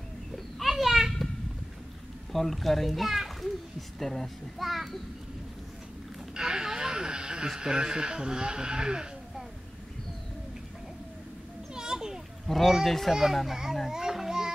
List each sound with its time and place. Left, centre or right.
0.6 s children playing: centre
2.3 s a child's voice: centre
6.3 s a sound: centre
7.4 s speech: centre
11.7 s children playing: centre
12.4 s a child's voice: centre
13.8 s a sound: centre